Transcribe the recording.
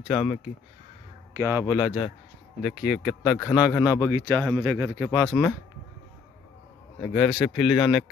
में कि क्या बोला जाए। देखिए कितना घना घना बगीचा है मेरे घर के पास में। घर से फील्ड जाने।